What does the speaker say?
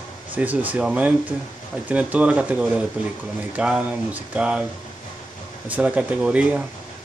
Así sucesivamente. Ahí tiene toda la categoría de película, mexicana, musical. Esa es la categoría.